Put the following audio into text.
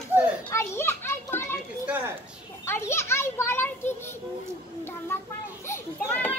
और ये आई बॉलर किसका है? और ये आई बॉलर की धमाका।